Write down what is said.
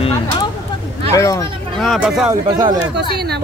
Pero, ah, pasable, pasable. Cocina.